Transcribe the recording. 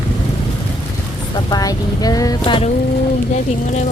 สบายดีเด้อป้าลุงใช้พิงมาเลย